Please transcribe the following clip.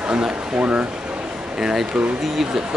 On that corner, and I believe that